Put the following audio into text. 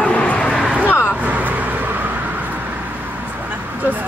Na. Jyst.